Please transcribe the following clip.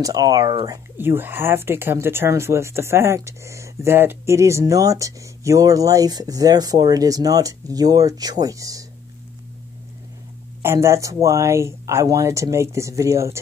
Are. You have to come to terms with the fact that it is not your life, therefore it is not your choice. And that's why I wanted to make this video.